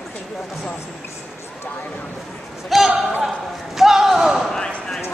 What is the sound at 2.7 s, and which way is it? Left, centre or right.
Speech, centre.